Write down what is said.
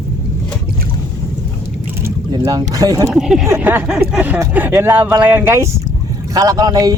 Yan lang pala yun. Yan lang pala yun, guys. Kala ko na.